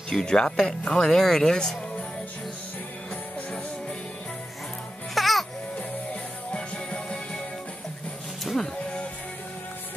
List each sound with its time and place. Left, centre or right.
0.1 s speech: centre
5.1 s music: centre
6.5 s music: centre
8.5 s music: centre